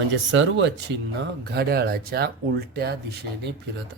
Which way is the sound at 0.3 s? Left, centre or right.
Right.